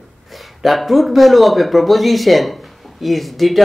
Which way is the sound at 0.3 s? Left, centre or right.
Centre.